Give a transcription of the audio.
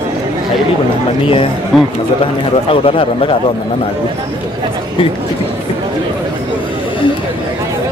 Aili kuna manie. Na satani haro au tata ndakatonyana naku.